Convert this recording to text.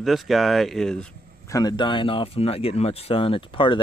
This guy is kind of dying off. I'm not getting much sun. It's part of